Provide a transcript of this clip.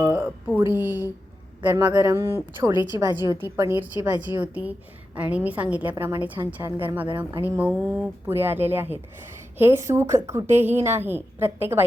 पुरी, गरमागरम छोलेची भाजी होती, पनीरची भाजी होती आणि मी सांगितल्याप्रमाणे छान छान गरमागरम आणि मऊ पुऱ्या आलेल्या आहेत. हे सुख कुठेही नाही. प्रत्येक बाई.